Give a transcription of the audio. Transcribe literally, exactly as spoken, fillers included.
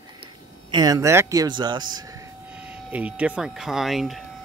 And that gives us a different kind.